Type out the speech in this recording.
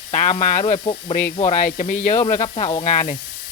ตามมาด้วยพวกเบรกพวกอะไรจะมีเยิ้มเลยครับถ้าออกงานเนี่ย